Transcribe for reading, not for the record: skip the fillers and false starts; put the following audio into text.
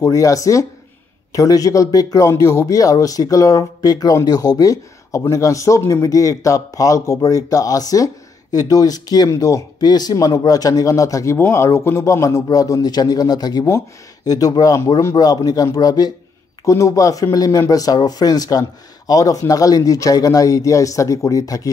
Kuri ase. Theological background te hobi aro secular background te hobi, apuni khan sob nimite ekta bhal khobor ekta ase. Etu scheme tu besi manu para jani kana thakibo aro kunuba manu para tu najani kana thakibo. Etu para morom para apuni khan para bi kunuba family members aro friends khan out of Nagaland te jai kana etia study kuri thaki.